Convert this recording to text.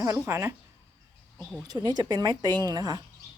นะคะลูกค้านะ โอ้โหชุดนี้จะเป็นไม้เต็งนะคะ